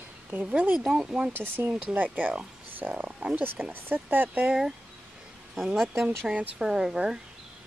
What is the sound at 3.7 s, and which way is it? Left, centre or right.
Speech, right.